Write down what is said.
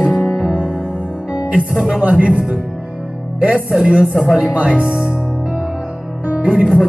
Esse é o meu marido. Essa aliança vale mais. Ele pode.